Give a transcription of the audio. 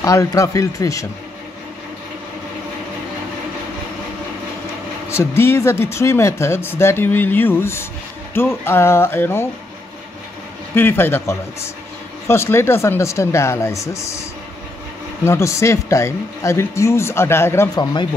Ultrafiltration. So these are the three methods that you will use to purify the colloids. First, let us understand dialysis. Now, to save time, I will use a diagram from my book.